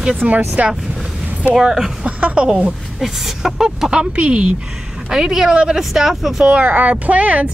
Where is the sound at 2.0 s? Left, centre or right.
Right.